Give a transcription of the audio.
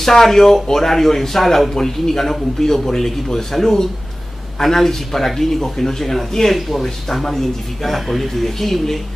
Horario en sala o policlínica no cumplido por el equipo de salud, análisis paraclínicos que no llegan a tiempo, recetas mal identificadas con letra ilegible.